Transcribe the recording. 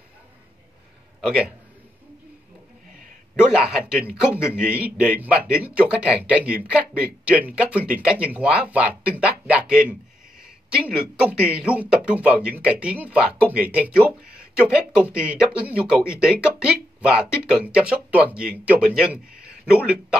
Ok. Đó là hành trình không ngừng nghỉ để mang đến cho khách hàng trải nghiệm khác biệt trên các phương tiện cá nhân hóa và tương tác đa kênh. Chiến lược công ty luôn tập trung vào những cải tiến và công nghệ then chốt, cho phép công ty đáp ứng nhu cầu y tế cấp thiết và tiếp cận chăm sóc toàn diện cho bệnh nhân, nỗ lực tạo.